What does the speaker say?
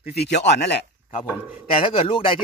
เป็นสีเขียวอ่อนนั่นแหละครับผมแต่ถ้าเกิดลูกใดที่